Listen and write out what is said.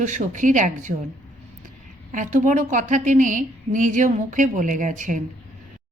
সখীর একজন। এত বড় কথা তিনি নিজ মুখে বলে গেছেন।